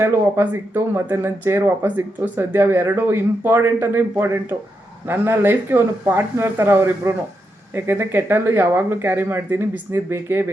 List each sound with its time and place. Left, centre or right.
0.0 s speech: right